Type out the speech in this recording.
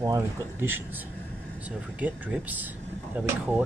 Why we've got the dishes. So if we get drips, they'll be caught.